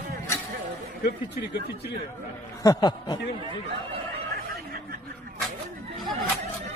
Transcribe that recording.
그 피출이 그 피출이네. 키는 무슨.